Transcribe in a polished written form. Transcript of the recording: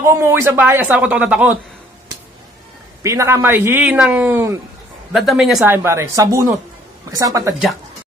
Ako umuwi sa bahay, asawa ko takot na takot. Pinakamahinang dadamay niya sa akin, pare, sabunot. Magkasama pantadyak.